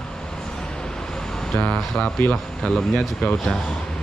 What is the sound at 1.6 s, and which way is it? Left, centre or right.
Speech, left.